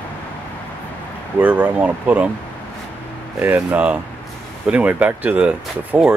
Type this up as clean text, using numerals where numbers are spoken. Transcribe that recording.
Wherever I want to put them. And but anyway, back to the Ford.